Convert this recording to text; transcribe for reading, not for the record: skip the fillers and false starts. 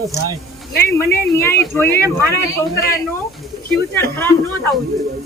નહીં, મને ન્યાય જોઈએ. મારા છોકરાનું ફ્યુચર ખરાબ ન થવું જોઈએ.